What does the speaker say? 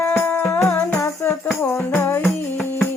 नाचत गोंधळी.